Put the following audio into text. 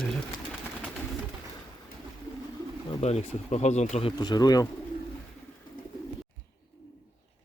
Dobra, niech sobie pochodzą, trochę pożerują.